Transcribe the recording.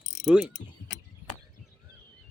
เฮ้ย